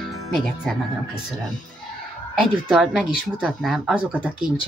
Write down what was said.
Még egyszer nagyon köszönöm. Egyúttal meg is mutatnám azokat a kincseket,